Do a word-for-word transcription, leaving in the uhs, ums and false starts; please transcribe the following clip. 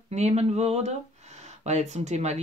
nehmen würde, weil zum Thema